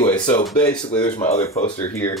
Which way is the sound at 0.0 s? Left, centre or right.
Centre.